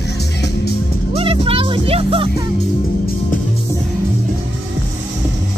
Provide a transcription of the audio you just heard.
What is wrong with you?